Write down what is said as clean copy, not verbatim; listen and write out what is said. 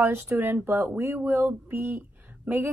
College student, but we will be making.